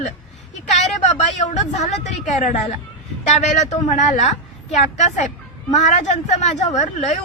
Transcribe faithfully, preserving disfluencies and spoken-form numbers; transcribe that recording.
की काय रे बाबा, एवढं झालं तरी काय रडायला? त्यावेळेला तो म्हणाला की अक्कासाहेब, महाराजांचं माझ्यावर लय.